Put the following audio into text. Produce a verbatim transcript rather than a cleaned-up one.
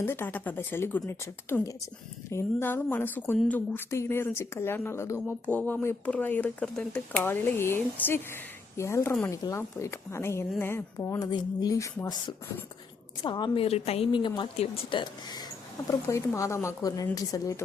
வந்து டாட்டா பாபாய் சொல்லி good night சொல்லிட்டு தூங்கியாச்சு. இருந்தாலும் மனசு கொஞ்சம் குர்த்திக்கினே இருந்துச்சு, கல்யாண நாள் அதுவுமா போகாமல் எப்பட்றா இருக்கிறதுன்ட்டு. காலையில் ஏஞ்சி ஏழரை மணிக்கெல்லாம் போயிட்டோம். ஆனால் என்ன, போனது இங்கிலீஷ் மாசு, சாமியார் டைமிங்கை மாற்றி வச்சுட்டார். அப்புறம் போயிட்டு மாதாமாவுக்கு ஒரு நன்றி சொல்லிட்டு.